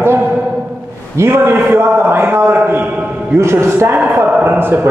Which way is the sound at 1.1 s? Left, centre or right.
Right.